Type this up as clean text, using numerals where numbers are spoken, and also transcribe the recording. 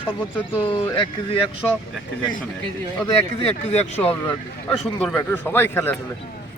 সর্বোচ্চ তো 1 KG 100। 1 KG 100 নেই। 1 কেজি 1 কেজি 100 হবে ব্যাট। আর সুন্দর ব্যাট, সবাই খেলে আসলে।